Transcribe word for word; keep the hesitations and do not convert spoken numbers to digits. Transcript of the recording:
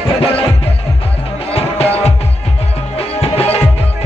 (no speech)